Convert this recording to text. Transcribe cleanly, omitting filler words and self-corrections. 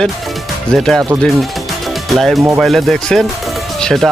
যেটা এতদিন লাইভ মোবাইলে দেখছেন সেটা।